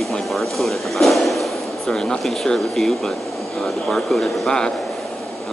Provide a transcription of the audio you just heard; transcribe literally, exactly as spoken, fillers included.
My barcode at the back. Sorry, I'm not going to share it with you, but uh, the barcode at the back.